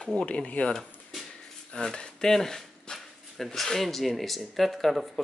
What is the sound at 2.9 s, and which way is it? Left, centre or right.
Dog, left.